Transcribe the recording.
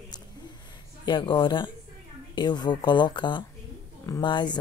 E agora eu vou colocar mais